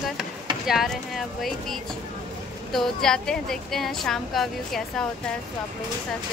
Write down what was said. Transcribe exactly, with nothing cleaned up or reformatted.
जा रहे हैं अब वही बीच, तो जाते हैं, देखते हैं शाम का व्यू कैसा होता है। तो आप लोगों के साथ।